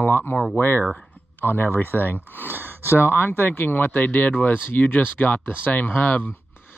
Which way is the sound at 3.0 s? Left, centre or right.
Left.